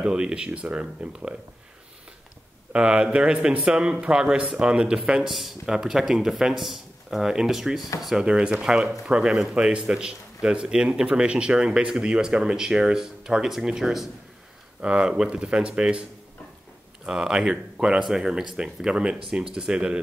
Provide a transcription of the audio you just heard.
Issues that are in play. There has been some progress on the defense, protecting defense industries. So there is a pilot program in place that does information sharing. Basically, the U.S. government shares target signatures with the defense base. I hear, quite honestly, I hear mixed things. The government seems to say that it